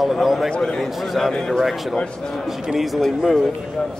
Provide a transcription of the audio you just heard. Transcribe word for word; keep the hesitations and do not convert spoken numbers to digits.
Palindromic, but it means she's omnidirectional. She can easily move.